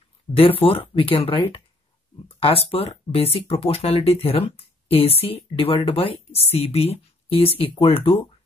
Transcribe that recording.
Therefore, we can write as per basic proportionality theorem, AC divided by CB is equal to